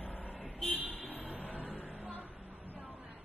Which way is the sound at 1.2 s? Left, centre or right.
Right.